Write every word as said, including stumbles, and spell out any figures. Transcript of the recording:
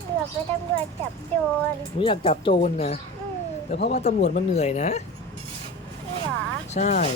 เหลือไปตำรวจจับโจร หนูอยากจับโจรนะ อืม แต่เพราะว่าตำรวจมันเหนื่อยนะ นี่เหรอ ใช่